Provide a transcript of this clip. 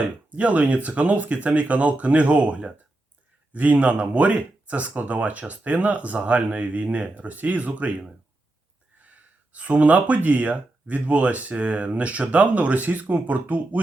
Я Леонід Цикановський, це мій канал Книгоогляд. Війна на морі – це складова частина загальної війни Росії з Україною. Сумна подія відбулася нещодавно в російському порту.